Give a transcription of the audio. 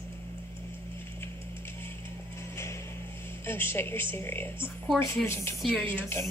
Oh shit, you're serious. Of course he's serious.